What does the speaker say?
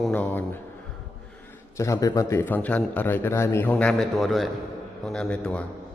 องนอน จะทำเป็น multifunction อะไรก็ได้มีห้องน้ำในตัวด้วย ห้องน้ำในตัว